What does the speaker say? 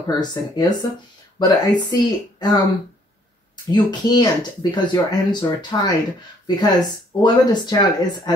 Person is. But I see you can't because your hands are tied, because whoever this child is.